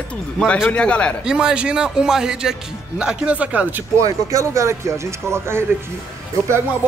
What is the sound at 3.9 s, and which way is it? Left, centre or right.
Speech, right.